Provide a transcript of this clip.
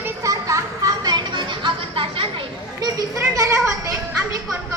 सारखा हा बँड वाजा अगर ताशा नाही. मी विसरून गेले होते आम्ही कोण.